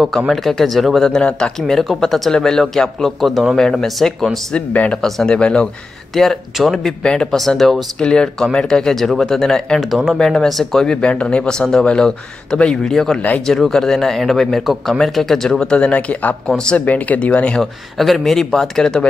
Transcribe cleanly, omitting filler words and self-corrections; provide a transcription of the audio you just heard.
Comment करके जरूर बता देना, ताकि मेरे को पता चले भाई लोग कि आप लोग को दोनों बैंड में से कौन सी बैंड पसंद है भाई लोग। तो यार जो भी बैंड पसंद है उसके लिए कमेंट करके जरूर बता देना। एंड दोनों बैंड में से कोई भी बैंड नहीं पसंद हो भाई लोग तो भाई वीडियो को लाइक जरूर कर देना। एंड भाई मेरे को कमेंट करके जरूर बता देना कि आप कौन से बैंड के दीवाने हो। अगर मेरी बात करें तो भाई।